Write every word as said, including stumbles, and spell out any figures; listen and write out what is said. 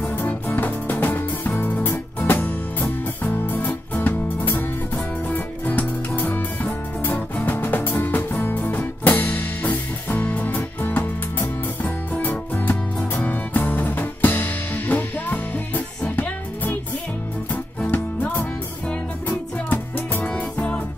Куда ты себя не день, но время придет и придет.